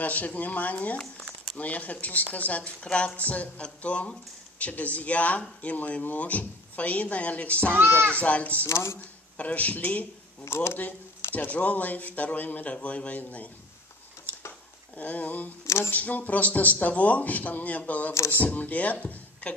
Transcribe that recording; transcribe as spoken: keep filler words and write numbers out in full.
Ваше внимание, но я хочу сказать вкратце о том, через я и мой муж Фаина и Александр Зальцман прошли в годы тяжелой Второй мировой войны. Эм, начну просто с того, что мне было восемь лет,